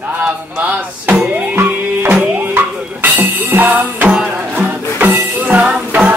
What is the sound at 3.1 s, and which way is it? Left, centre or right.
Music, right.